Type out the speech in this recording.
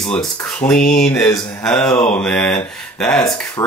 Looks clean as hell, man. That's crazy.